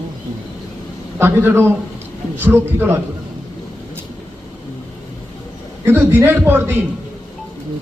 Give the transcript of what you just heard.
তাকে যেন সুরক্ষিত রাখে। কিন্তু দিনের পর দিন।